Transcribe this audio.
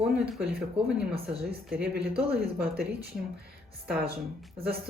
Виконують кваліфіковані масажисти, реабілітологи з багаторічним стажем.